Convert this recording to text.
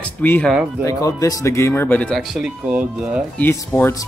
Next we have I called this the gamer, but it's actually called the esports.